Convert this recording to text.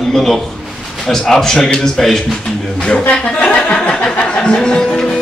Immer noch als abschreckendes Beispiel dienen. Ja.